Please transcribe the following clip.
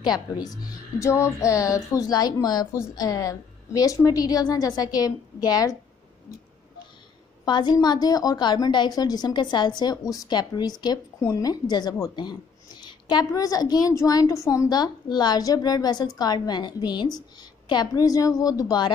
Capillaries. जो waste materials हैं, जैसा कि गैर फाजिल मादे और कार्बन डाइऑक्साइड जिस्म के सेल से उस कैपिलरीज के खून में जज़ब होते हैं। Capillaries again join to form the larger blood vessels called veins. Capillaries जो है वो दोबारा।